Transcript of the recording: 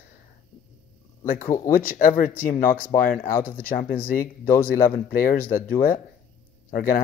Like, whichever team knocks Bayern out of the Champions League, those 11 players that do it are going to